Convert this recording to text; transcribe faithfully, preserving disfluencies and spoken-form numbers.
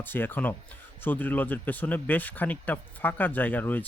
আছে এখনও। চৌধুরী লজের পেছনে বেশ খানিকটা ফাঁকা জায়গা রয়েছে।